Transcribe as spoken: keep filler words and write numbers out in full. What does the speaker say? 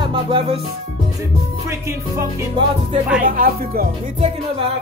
My brothers. It's a freaking fucking About to take over Africa. We're taking over.